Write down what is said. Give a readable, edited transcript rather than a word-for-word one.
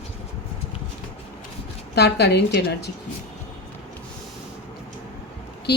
তার current energy কি?